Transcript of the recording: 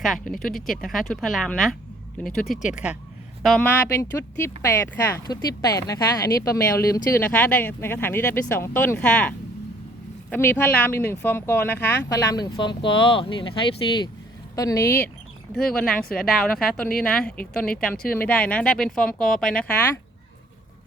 ค่ะ อยู่ในชุดที่7นะคะ ชุดพระรามนะ อยู่ในชุดที่7ค่ะ ต่อมาเป็นชุดที่8ค่ะ ชุดที่8นะคะ อันนี้ป้าแมวลืมชื่อนะคะ ได้ในกระถางนี้ได้ไป2ต้นค่ะ ก็มีพระรามอีกหนึ่งฟอร์มกอนะคะ พระรามหนึ่งฟอร์มกอนี่นะคะ FC ต้นนี้ชื่อว่านางเสือดาวนะคะ ต้นนี้นะ อีกต้นนี้จำชื่อไม่ได้นะ ได้เป็นฟอร์มกอไปนะคะ